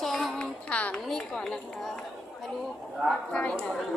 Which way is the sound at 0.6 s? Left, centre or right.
Left.